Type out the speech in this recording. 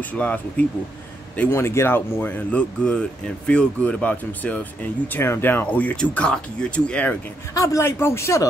Socialize with people. They want to get out more and look good and feel good about themselves, and you tear them down. Oh, you're too cocky. You're too arrogant. I'll be like, bro, shut up.